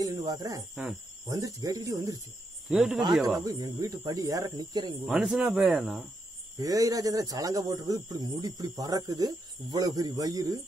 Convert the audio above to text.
நின்னு பாக்குறேன், வந்துருச்சு, கேட்டுக்கிட்டே வந்துருச்சு. கேட்டுக்கிட்டியாவா? எங்க வீட்டு படி ஏற நிக்கிறேன். மனுஷனா பேயானா? பேய் ராஜேந்திர சலங்க போட்டுருக்குது, இப்படி முடி இப்படி பறக்குது, இவ்வளவு பெரிய வயிறு.